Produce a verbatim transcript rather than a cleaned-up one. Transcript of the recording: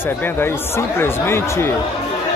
Recebendo aí simplesmente.